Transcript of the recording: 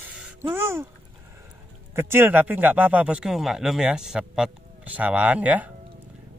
Kecil tapi nggak apa-apa bosku, maklum ya, spot persawahan ya.